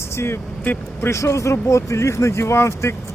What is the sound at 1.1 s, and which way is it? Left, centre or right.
Speech, left.